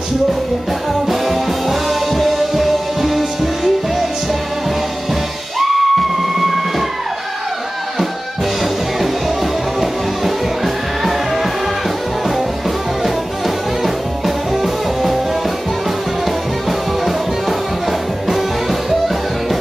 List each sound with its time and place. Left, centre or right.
1.0 s music: centre
5.6 s music: centre
9.0 s music: centre
13.8 s music: centre
18.3 s music: centre